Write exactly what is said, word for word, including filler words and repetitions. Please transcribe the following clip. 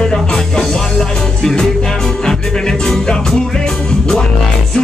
I got one life to live now, I'm living it to the fullest. One life to